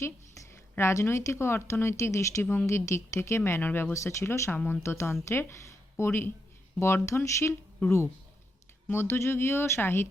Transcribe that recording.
রাজনৈতিক ও অর্থনৈতিক দৃষ্টিভঙ্গির দিক থেকে ম্যানর ব্যবস্থা ছিল সামন্ততন্ত্রের বর্ধনশীল রূপ। মধ্যযুগীয় সাহিত্য।